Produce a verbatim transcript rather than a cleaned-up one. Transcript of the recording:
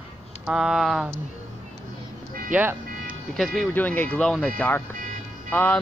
Um, yeah, because we were doing a glow-in-the-dark. Um,